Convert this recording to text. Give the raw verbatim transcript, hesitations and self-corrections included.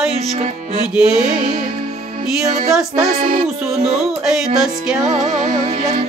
Laišką įdėk, ilgas tas mūsų nueitas kelias.